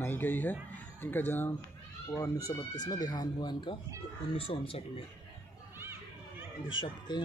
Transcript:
बनाई गई है। इनका जन्म हुआ 1932 में, देहांत हुआ इनका 1959 में। बिशप थे।